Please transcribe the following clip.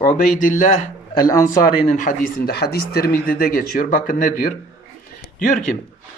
Ubeydillah el-Ansari'nin hadisinde, hadis Tirmizi'de geçiyor. Bakın ne diyor? Diyor ki: